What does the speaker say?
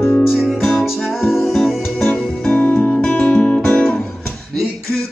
ถึงเข้าใจ นี่คือ